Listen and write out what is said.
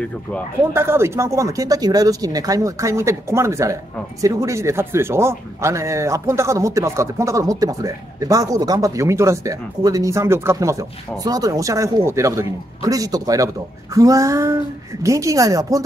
究極は。ポンタカード一番困るの、ケンタッキーフライドチキンね、買い物行ったり困るんですよ、あれ。セルフレジでタッチするでしょ。あ、ポンタカード持ってますかって、ポンタカード持ってますで。で、バーコード頑張って読み取らせて、ここで2、3秒使ってますよ。その後にお支払い方法って選ぶときに、クレジットとか選ぶと、不安。現金以外ではポンタ